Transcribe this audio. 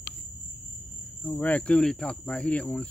Old raccoon he talked about, he didn't want to